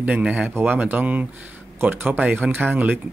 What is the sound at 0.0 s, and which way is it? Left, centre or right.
Speech, right.